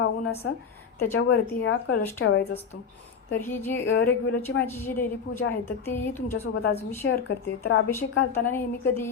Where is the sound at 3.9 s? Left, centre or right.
Left.